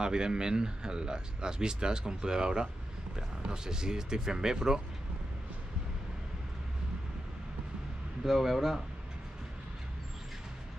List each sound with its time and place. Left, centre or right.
0.0 s speech: centre
8.3 s speech: centre